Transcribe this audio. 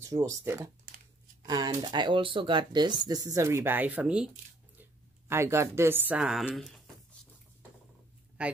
Roasted. And I also got this. This is a rebuy for me. I got this. I